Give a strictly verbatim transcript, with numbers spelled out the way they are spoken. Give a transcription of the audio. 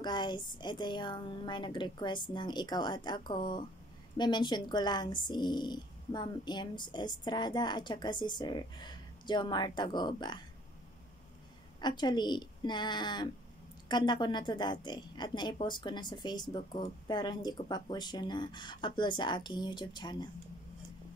Guys, ito yung may nag-request ng Ikaw at Ako. May mention ko lang si Ma'am Ems Estrada at saka si Sir Jomar Tagoba. Actually, na kanta ko na to dati at na-post ko na sa Facebook ko, pero hindi ko pa po siya na-upload sa aking YouTube channel.